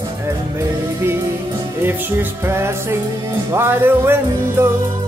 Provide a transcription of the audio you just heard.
And maybe if she's passing by the window,